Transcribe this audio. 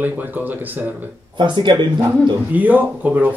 In qualcosa che serve. Far sì che abbia impatto. Io, come l'ho